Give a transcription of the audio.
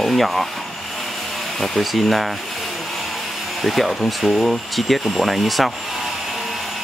Mẫu nhỏ. Và tôi xin giới thiệu thông số chi tiết của bộ này như sau.